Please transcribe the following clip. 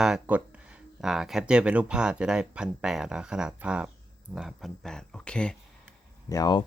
กด capture เป็นรูปภาพจะได้1,800นะขนาดภาพนะครับ1,800โอเค เดี๋ยว